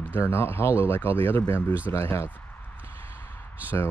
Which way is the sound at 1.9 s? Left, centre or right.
Left.